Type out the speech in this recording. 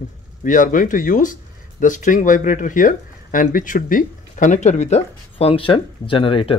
We are going to use the string vibrator here, and which should be connected with the function generator.